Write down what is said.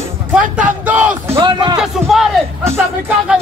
¡Faltan dos! ¡Porque su madre! ¡Hasta me caga!